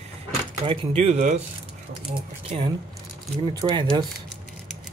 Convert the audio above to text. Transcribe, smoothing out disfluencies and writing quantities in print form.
If I can do this, I don't know if I can. I'm going to try this.